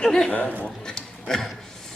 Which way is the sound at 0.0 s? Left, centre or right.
Centre.